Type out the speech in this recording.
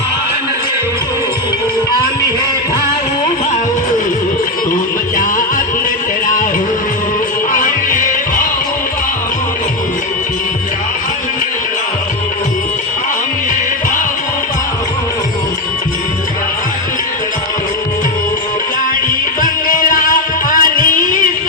आम्ही हे भाऊ भाऊ तुमच्या आज्ञेत राहू. आम्ही हे भाऊ भाऊ तुमच्या आज्ञेत राहू. आम्ही हे भाऊ भाऊ तुमच्या आज्ञेत राहू. गाडी, बंगला आणि.